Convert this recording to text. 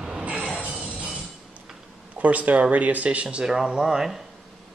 Of course, there are radio stations that are online.